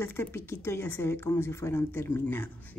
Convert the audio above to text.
Este piquito ya se ve como si fuera un terminado, ¿sí?